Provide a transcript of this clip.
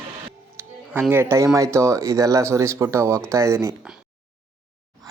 ಹಾಗೆ ಟೈಮ್ ಆಯಿತು, ಇದೆಲ್ಲ ಸುರಿಸ್ಬಿಟ್ಟು ಹೋಗ್ತಾಯಿದ್ದೀನಿ.